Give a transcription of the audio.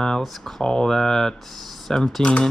Let's call that 17